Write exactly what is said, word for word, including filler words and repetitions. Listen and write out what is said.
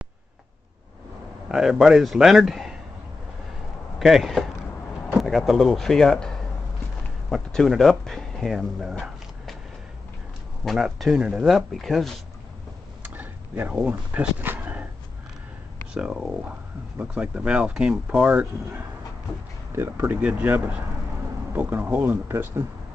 Hi everybody, it's Leonard. Okay, I got the little Fiat. Want to tune it up, and uh, we're not tuning it up because we got a hole in the piston. So it looks like the valve came apart and did a pretty good job of poking a hole in the piston.